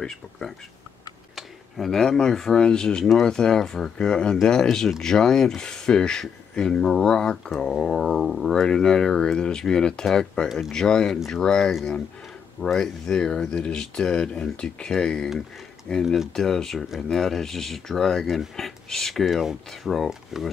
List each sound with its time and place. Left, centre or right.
0.0 s speech: centre